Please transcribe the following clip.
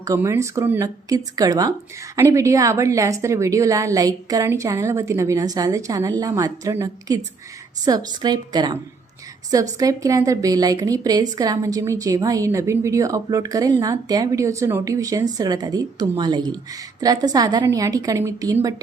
Comments करून नक्कीच कळवा आणि व्हिडिओ आवडल्यास तर व्हिडिओला लाईक करा आणि चॅनलवरती नवीन असाल तर चॅनलला मात्र नक्कीच सबस्क्राईब करा. सबस्क्राईब केल्यानंतर बेल आयकनही प्रेस करा, म्हणजे मी जेव्हाही नवीन व्हिडिओ अपलोड करेल ना, त्या व्हिडिओचं नोटिफिकेशन सगळ्यात आधी तुम्हाला येईल. तर आता साधारण या ठिकाणी मी 3 बट्टे.